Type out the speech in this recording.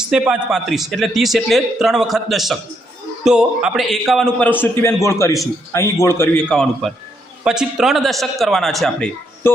ને 5 35, એટલે 30 એટલે 3 વખત દશક. તો આપણે 51 ઉપર શ્રુતિબેન ગોળ કરીશું. અહીં ગોળ કર્યું 51 ઉપર. પછી 3 દશક કરવાના છે આપણે. તો.